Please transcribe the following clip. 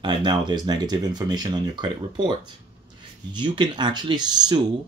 And now there's negative information on your credit report. You can actually sue.